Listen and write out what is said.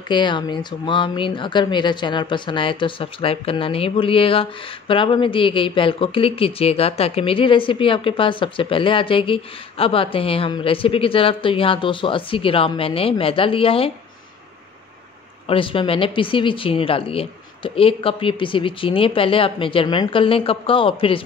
के आमीन सुम्मा आमीन। अगर मेरा चैनल पसंद आए तो सब्सक्राइब करना नहीं भूलिएगा। बराबर में दिए गई बेल को क्लिक कीजिएगा ताकि मेरी रेसिपी आपके पास सबसे पहले आ जाएगी। अब आते हैं हम रेसिपी की तरफ। तो यहाँ 280 ग्राम मैंने मैदा लिया है और इसमें मैंने पिसी हुई चीनी डाली है। तो एक कप ये पिसी हुई चीनी है। पहले आप मेजरमेंट कर लें कप का और फिर।